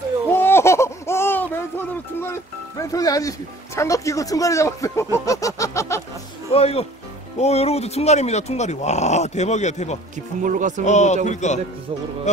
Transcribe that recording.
오, 맨손으로 퉁가리, 맨손이 아니지. 장갑 끼고 퉁가리 잡았어요. 와, 이거. 여러분들 퉁가리입니다, 퉁가리. 와, 대박이야, 대박. 깊은 물로 갔으면 못 잡을 그러니까. 텐데 구석으로.